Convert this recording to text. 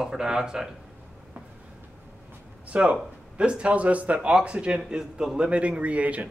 Sulfur dioxide. So this tells us that oxygen is the limiting reagent.